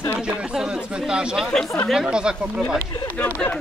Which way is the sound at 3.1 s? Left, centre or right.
Left.